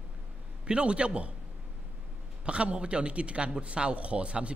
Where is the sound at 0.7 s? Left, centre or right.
Right.